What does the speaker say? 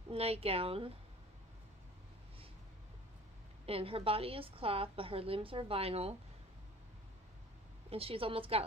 nightgown. And her body is cloth, but her limbs are vinyl. And she's almost got